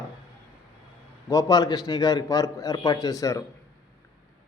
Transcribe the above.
గోపాలకృష్ణ గారి పార్క్ ఏర్పాటు చేశారు.